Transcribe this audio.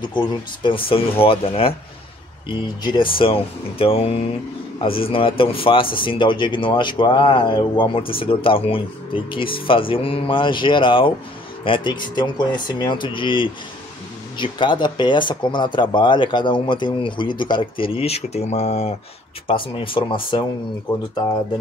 Do conjunto suspensão e roda, né? E direção. Então, às vezes não é tão fácil assim dar o diagnóstico, ah, o amortecedor tá ruim. Tem que se fazer uma geral, né? Tem que se ter um conhecimento de cada peça, como ela trabalha, cada uma tem um ruído característico, te passa uma informação quando está.